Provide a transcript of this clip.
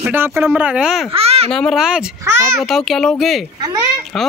बेटा आपका नंबर आ गया। हाँ। नाम है राज। हाँ। राज बताओ क्या लोगे? हाँ।